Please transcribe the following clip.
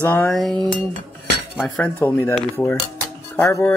Design. My friend told me that before. Cardboard.